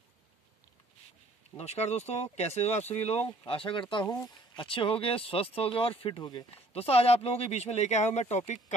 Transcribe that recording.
नमस्कार दोस्तों, कैसे हो आप सभी लोग? आशा करता हूँ अच्छे होंगे, स्वस्थ होंगे और फिट होंगे। दोस्तों आज आप लोगों के बीच में लेके आया हूँ मैं टॉपिक।